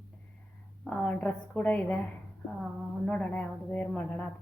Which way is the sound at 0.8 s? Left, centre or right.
Centre.